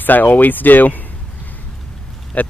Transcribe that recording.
I always do. At